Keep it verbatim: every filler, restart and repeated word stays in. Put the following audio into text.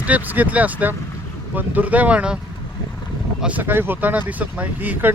Steps घेतल्या असत्या, पण दुर्दैवानं असं काही होताना दिसत नाही. ही इकड.